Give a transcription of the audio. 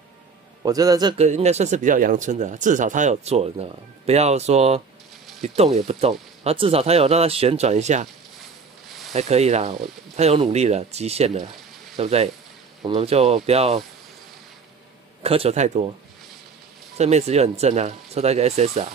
我觉得这个应该算是比较阳春的，至少他有做，你知道吗？不要说一动也不动啊，至少他有让它旋转一下，还可以啦。他有努力了，极限了，对不对？我们就不要苛求太多。这妹子又很正啊，抽到一个 SSR。